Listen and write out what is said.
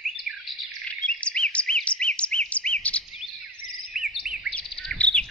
(no speech)